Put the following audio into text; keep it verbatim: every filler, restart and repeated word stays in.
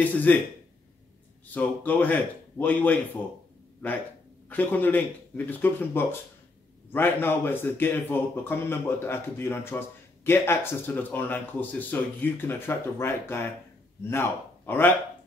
This is it. So go ahead. What are you waiting for? Like, click on the link in the description box right now where it says get involved, become a member of the Alkebulan Trust, get access to those online courses so you can attract the right guy now. All right?